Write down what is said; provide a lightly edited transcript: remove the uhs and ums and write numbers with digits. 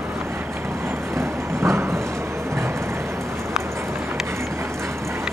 (no speech)